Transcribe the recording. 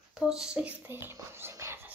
Πώς είστε λοιπόν σήμερα; Θα